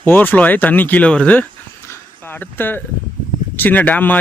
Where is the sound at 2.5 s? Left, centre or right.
Left.